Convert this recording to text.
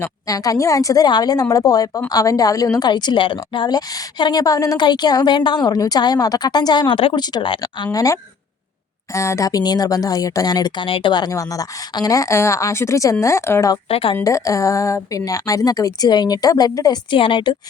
കഞ്ഞി വാങ്ങിച്ചത് രാവിലെ നമ്മൾ പോയപ്പം അവൻ രാവിലെ ഒന്നും കഴിച്ചില്ലായിരുന്നു. രാവിലെ ഇറങ്ങിയപ്പോൾ അവനൊന്നും കഴിക്കാൻ വേണ്ടാന്ന് പറഞ്ഞു. ചായ മാത്രം, കട്ടൻ ചായ മാത്രമേ കുടിച്ചിട്ടുള്ളായിരുന്നു. അങ്ങനെ അതാ പിന്നെയും നിർബന്ധമായി കേട്ടോ, ഞാൻ എടുക്കാനായിട്ട് പറഞ്ഞു വന്നതാണ്. അങ്ങനെ ആശുപത്രി ചെന്ന് ഡോക്ടറെ കണ്ട് പിന്നെ മരുന്നൊക്കെ വെച്ച് കഴിഞ്ഞിട്ട് ബ്ലഡ് ടെസ്റ്റ് ചെയ്യാനായിട്ട്.